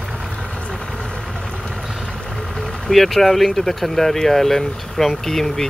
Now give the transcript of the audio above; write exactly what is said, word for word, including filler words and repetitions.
We are traveling to the Khandari Island from Kiimbi.